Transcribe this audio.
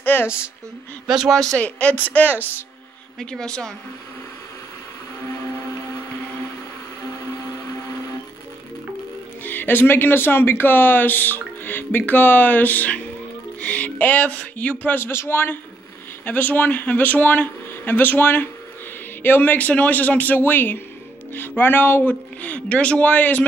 is. That's why I say it is making that sound. It's making the sound because if you press this one, and this one, and this one, and this one, it'll make some noises onto the Wii. Right now, there's why it's